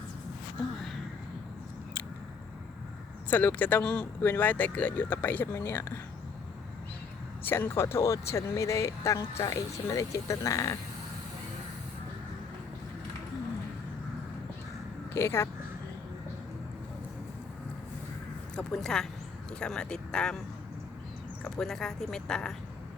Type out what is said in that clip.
สรุปจะต้องเวียนว่ายแต่เกิดอยู่ต่อไปใช่ไหมเนี่ย ฉันขอโทษ ฉันไม่ได้ตั้งใจ ฉันไม่ได้เจตนา โอเคครับ ขอบคุณค่ะ ที่เข้ามาติดตาม ขอบคุณนะคะที่เมตตา